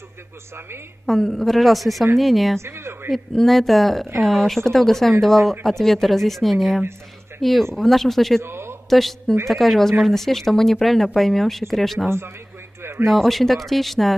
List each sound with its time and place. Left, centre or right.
1.0 s speech: centre
2.6 s a woman's voice: right
3.1 s speech: centre
8.4 s a sound: right
8.8 s a woman's voice: centre
13.1 s speech: centre